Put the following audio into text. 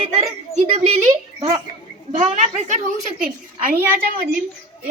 तर ती दबलेली भावना प्रकट होऊ शकते आणि याच्यामधली.